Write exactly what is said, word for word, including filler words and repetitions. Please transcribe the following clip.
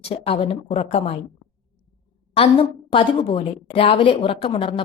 അവനും ഉറക്കമായി. അന്നും പതിവ് പോലെ രാവിലെ ഉറക്കമുണർന്ന.